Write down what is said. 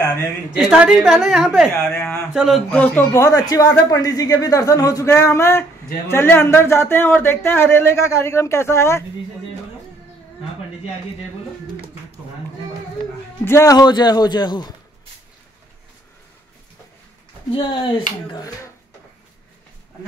Starting पहले यहाँ पे। चलो दोस्तों बहुत अच्छी बात है, पंडित जी के भी दर्शन हो चुके हैं हमें। चलिए अंदर जाते हैं और देखते हैं हरेले का कार्यक्रम कैसा है। हाँ पंडित जी आगे जय बोलो। जय हो जय हो जय हो, जय शंकर।